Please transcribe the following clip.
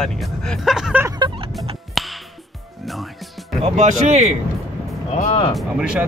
نہیں ہے۔ نائس۔ او باشی۔ ہاں۔ ہماری شاید۔